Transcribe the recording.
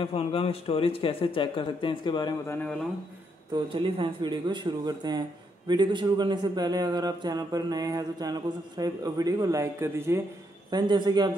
Phone का हम storage कैसे चेक कर सकते हैं इसके बारे में बताने वाला हूँ। तो चलिए फ्रेंड्स वीडियो को शुरू करते हैं। वीडियो को शुरू करने से पहले अगर आप चैनल पर नए हैं तो चैनल को सब्सक्राइब और वीडियो को लाइक कर दीजिए। फ्रेंड्स जैसे कि आप